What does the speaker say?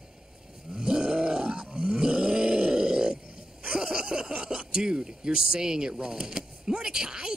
Dude, you're saying it wrong. Mordecai?